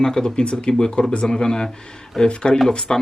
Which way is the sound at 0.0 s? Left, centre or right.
Centre.